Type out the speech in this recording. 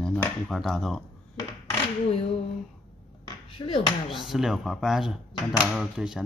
一块大头。一共有16块吧。 16块，白是，咱到时候对现。